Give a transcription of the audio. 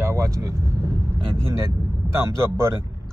Y'all watching it and hitting that thumbs up button.